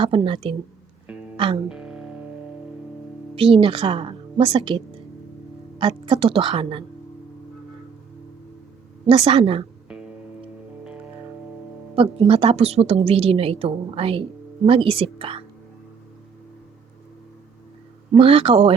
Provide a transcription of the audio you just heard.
Natin ang pinaka masakit at katotohanan na sana pag matapos mo tong video na ito ay mag-isip ka. Mga ka-OFW,